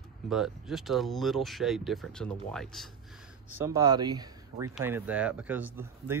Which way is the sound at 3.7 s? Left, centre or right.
Centre.